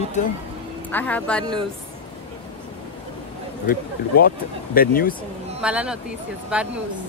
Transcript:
I have bad news. What? Bad news? Mala noticias, bad news.